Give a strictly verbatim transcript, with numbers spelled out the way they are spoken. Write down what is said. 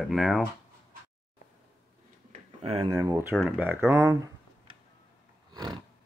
Now, and then we'll turn it back on.